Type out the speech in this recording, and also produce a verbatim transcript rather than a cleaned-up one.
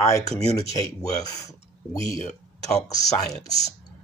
I communicate with, we talk science.